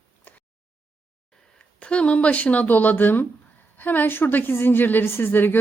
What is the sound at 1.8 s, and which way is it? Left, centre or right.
Speech, centre.